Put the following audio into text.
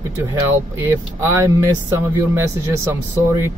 To help. If I missed some of your messages, I'm sorry.